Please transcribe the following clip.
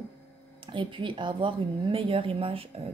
et puis à avoir une meilleure image.